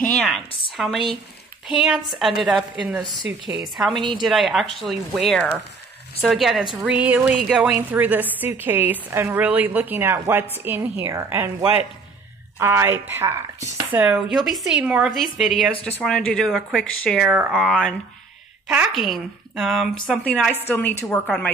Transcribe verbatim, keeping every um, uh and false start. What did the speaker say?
Pants. How many pants ended up in the suitcase? How many did I actually wear? So again, it's really going through this suitcase and really looking at what's in here and what I packed. So you'll be seeing more of these videos. Just wanted to do a quick share on packing, um, something I still need to work on my.